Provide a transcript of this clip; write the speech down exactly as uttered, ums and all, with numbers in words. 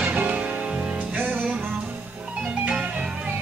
Hey, little mama.